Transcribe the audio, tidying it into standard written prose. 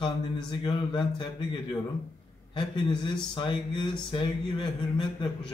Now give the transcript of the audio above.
Kandilinizi gönülden tebrik ediyorum. Hepinizi saygı, sevgi ve hürmetle kucaklıyorum.